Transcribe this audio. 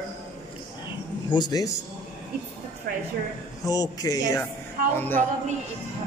Who's this? It's the treasure. Okay, yes. Yeah. How probably it